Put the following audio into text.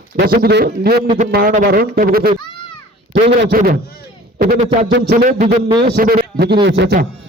দর্শক নিয়ম নীতি মানানো বারণ। তবে এখানে চারজন ছেলে, দুজন মেয়ে, সে ঢেকে নিয়েছে। আচ্ছা।